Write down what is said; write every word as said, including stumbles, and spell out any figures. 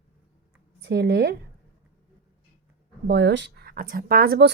ছেলের বয়স। আচ্ছা, পাঁচ বছর।